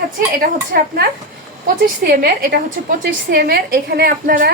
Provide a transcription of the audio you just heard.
এটা হচ্ছে আপনার 25 cm এর, এটা হচ্ছে 25 cm এর। এখানে আপনারা